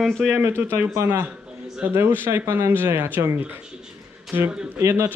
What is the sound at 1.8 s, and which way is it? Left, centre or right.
Speech, right.